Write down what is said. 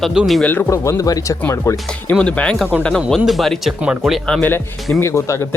ನೀವೆಲ್ಲರೂ ಕೂಡ ಒಂದು ಬಾರಿ ಚೆಕ್ ಮಾಡ್ಕೊಳ್ಳಿ. ನಿಮ್ಮೊಂದು ಬ್ಯಾಂಕ್ ಅಕೌಂಟನ್ನು ಒಂದು ಬಾರಿ ಚೆಕ್ ಮಾಡ್ಕೊಳ್ಳಿ, ಆಮೇಲೆ ನಿಮಗೆ ಗೊತ್ತಾಗುತ್ತೆ.